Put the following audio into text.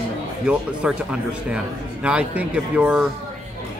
You'll start to understand. Now, I think if you're